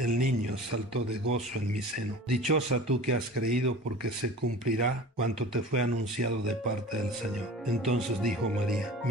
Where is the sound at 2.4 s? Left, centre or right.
Right.